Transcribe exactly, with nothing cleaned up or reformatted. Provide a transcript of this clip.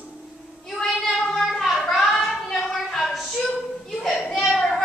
You ain't never learned how to ride, you never learned how to shoot, you have never